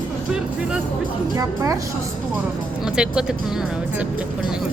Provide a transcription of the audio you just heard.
Я першу сторону. Оцей котик мені подобається, прикольний.